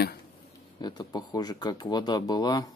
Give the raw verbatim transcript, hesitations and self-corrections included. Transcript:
Это похоже, как вода была.